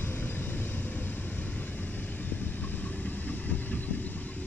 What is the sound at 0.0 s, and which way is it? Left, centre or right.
Vehicle, left.